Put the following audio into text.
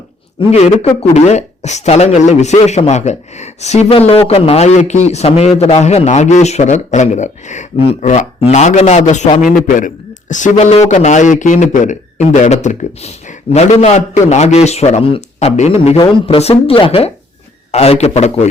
இங்க இருக்கக்கூடிய ஸ்தலங்கள்ல விசேஷமாக சிவலோக நாயகி சமேதராக நாகேஸ்வரர் வழங்குகிறார். நாகநாத சுவாமின்னு பேரு, சிவலோக நாயகின்னு பேரு இந்த இடத்திற்கு. நடுநாட்டு நாகேஸ்வரம் அப்படின்னு மிகவும் பிரசித்தியாக அழைக்கப்பட கோயில்.